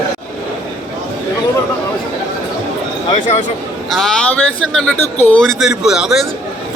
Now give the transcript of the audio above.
ആവേശം കണ്ടിട്ട് കോരിത്തെരിപ്പ്. അതായത്.